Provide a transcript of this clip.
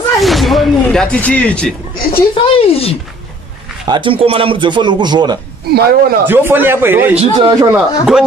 Ndati chii ichi? Chisa ichi. Hati mukomana muridzi wefoni uri kuzviona. Maiona. Ndiyo foni yako here? Jita yachona.